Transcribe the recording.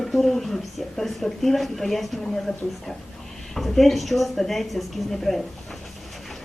Архітектура у гіпсі, перспектива і пояснювальна записка. Це те, з чого складається ескізний проект.